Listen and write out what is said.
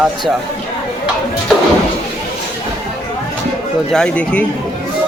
আচ্ছা, তো যাই দেখি।